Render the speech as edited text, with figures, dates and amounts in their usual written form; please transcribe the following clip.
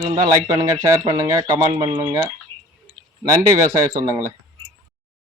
இருந்தால் லைக் பண்ணுங்கள், ஷேர் பண்ணுங்கள், கமெண்ட் பண்ணுங்கள். நன்றி விவசாய சொந்தங்களே.